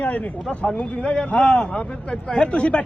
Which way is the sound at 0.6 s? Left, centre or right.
Centre.